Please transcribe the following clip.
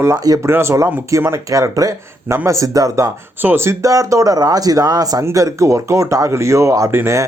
சொல்லலாம், எப்படின்னா சொல்லலாம். முக்கியமான கேரக்டர் நம்ம சித்தார்த் தான். ஸோ சித்தார்த்தோட ராசி தான் சங்கருக்கு ஒர்க் அவுட் ஆகலையோ அப்படின்னு.